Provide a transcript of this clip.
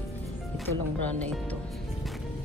Ito lang brand na ito.